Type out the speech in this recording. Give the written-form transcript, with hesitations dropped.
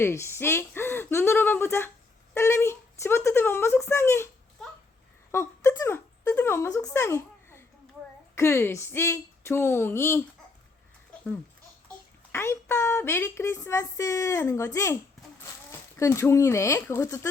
글씨. 눈으로만 보자. 딸내미 집어 뜯으면 엄마 속상해. 어, 뜯지 마. 뜯으면 엄마 속상해. 글씨, 종이. 응. 아이뻐, 메리 크리스마스 하는 거지? 그건 종이네. 그것도.